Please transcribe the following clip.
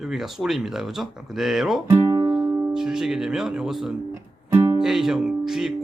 여기가 솔입니다. 그죠? 그대로 주시게 되면 이것은 A형 G.